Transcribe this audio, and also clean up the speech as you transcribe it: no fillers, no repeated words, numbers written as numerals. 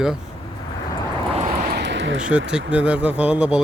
Yani şöyle teknelerde falan da balık.